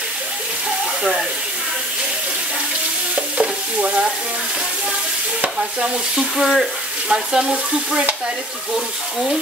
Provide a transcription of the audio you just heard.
So let's see what happens. My son was super excited to go to school.